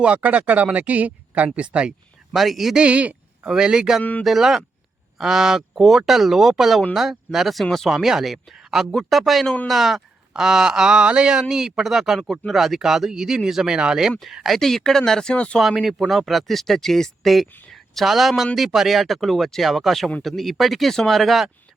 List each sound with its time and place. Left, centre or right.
0.0 s speech: right
1.5 s speech: right
2.3 s speech: centre
2.9 s speech: right
3.5 s speech: right
4.4 s speech: centre
7.6 s speech: centre
7.9 s speech: centre
9.0 s speech: centre
10.3 s speech: centre
14.5 s speech: centre; by 15.4 s left
15.6 s speech: centre